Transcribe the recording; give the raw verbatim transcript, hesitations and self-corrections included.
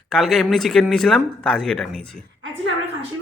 কালকে এমনি চিকেন নিয়েছিলাম, তা আজকে এটা নিয়েছি। অ্যাকচুয়ালি আমরা খাসির।